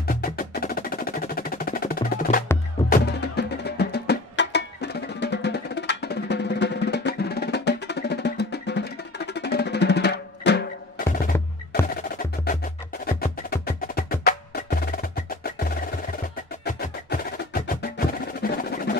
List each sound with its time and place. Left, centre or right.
0.0 s percussion: left
2.9 s music: left
13.0 s wood block: left
16.6 s wood block: left